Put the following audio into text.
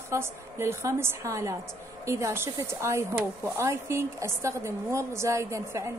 ملخص للخمس حالات. إذا شفت I hope و I think أستخدم will زايدا فعل.